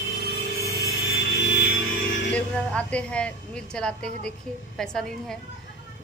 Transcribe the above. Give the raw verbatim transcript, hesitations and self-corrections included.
Labour आते हैं, मिल चलाते हैं। देखिए पैसा नहीं है।